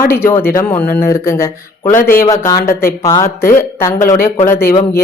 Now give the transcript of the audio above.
நாடி ஜோதிடம் ஒன்றுன்னு இருக்குங்க. குலதெய்வ காண்டத்தை பார்த்து தங்களுடைய குலதெய்வம்.